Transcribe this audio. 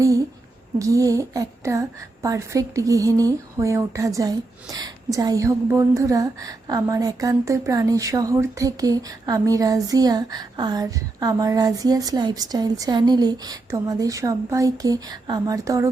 গিয়ে একটা পারফেক্ট গৃহিণী হয়ে ওঠা যায়। যাই হোক বন্ধুরা, আমার একান্ত প্রাণের শহর থেকে আমি রাজিয়া, আর আমার রাজিয়াস লাইফস্টাইল চ্যানেলে তোমাদের সবাইকে আমার তরফ।